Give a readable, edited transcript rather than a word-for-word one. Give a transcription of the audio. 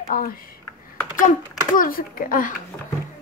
아, 점프 스케, 아.